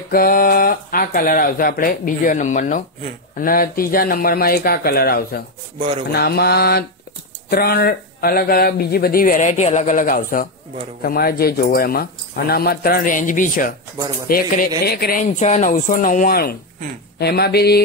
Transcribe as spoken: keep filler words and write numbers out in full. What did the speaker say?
એક આ કલર આવશે આપણે બીજા નંબરનો, અને ત્રીજા નંબરમાં એક આ કલર આવશે. બરોબર. અને આમાં ત્રણ અલગ અલગ બીજી બધી વેરાયટી અલગ અલગ આવશે. બરોબર. તમારે જે જોવો એમાં. અને આમાં ત્રણ રેન્જ બી છે. બરોબર. એક એક રેન્જ છે નવસો નવ્વાણું, એમાં બી.